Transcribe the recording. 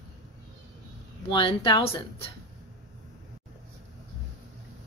1,000th.